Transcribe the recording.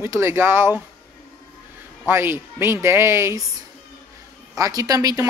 Muito legal. Aí, Ben 10. Aqui também tem